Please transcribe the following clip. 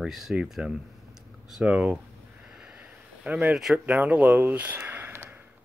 Received them. So I made a trip down to Lowe's.